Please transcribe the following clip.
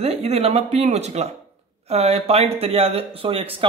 இது நம்ம பின்னு வச்சுக்கலாம். பாயிண்ட் தெரியாது. So X.